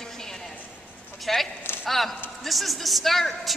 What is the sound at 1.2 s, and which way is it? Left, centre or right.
A woman's voice, centre.